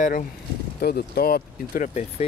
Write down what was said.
Todo top, pintura perfeita.